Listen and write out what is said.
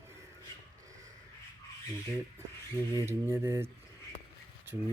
ഇത് വിരിഞ്ഞത്. ചുങ്ങി.